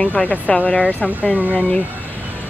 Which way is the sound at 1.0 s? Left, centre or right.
Right.